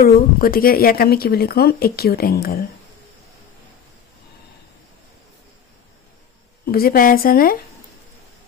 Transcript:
সৰু, গতিকে ইয়াক আমি কি বুলি ক'ম? Acute angle. বুজি পাই আছানে?